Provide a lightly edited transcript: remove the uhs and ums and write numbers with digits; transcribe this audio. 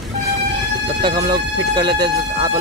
तब तक हम लोग फिट कर लेते हैं। आप।